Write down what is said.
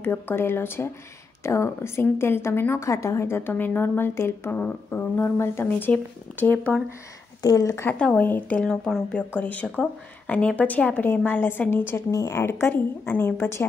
ઉપયોગ કરેલો છે. તો સિંગ તેલ તમે ન ખાતા હોય તો તમે નોર્મલ તેલ પણ, નોર્મલ તમે જે પણ તેલ ખાતા હોય એ તેલનો પણ ઉપયોગ કરી શકો. અને પછી આપણે એમાં લસણની ચટણી એડ કરી અને પછી.